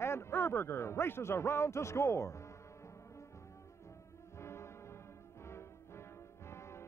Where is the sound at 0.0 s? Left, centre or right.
Left.